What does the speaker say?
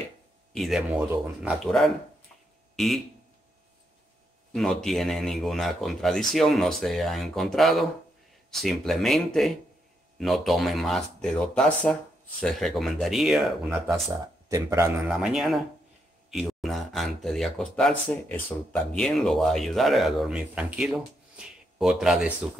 y de modo natural y no tiene ninguna contradicción, no se ha encontrado. Simplemente no tome más de 2 tazas. Se recomendaría una taza temprano en la mañana y una antes de acostarse. Eso también lo va a ayudar a dormir tranquilo. Otra de sus